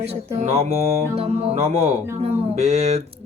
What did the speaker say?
নম নম বেদ।